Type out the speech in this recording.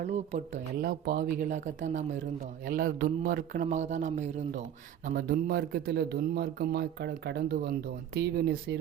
கழுவப்பட்டோம். எல்லா பாவிகளாகத்தான் நாம் இருந்தோம். எல்லா துன்மார்க்கமாக தான் நம்ம இருந்தோம். நம்ம துன்மார்க்கத்தில் துன்மார்க்கமாக கடந்து வந்தோம். தீவினை.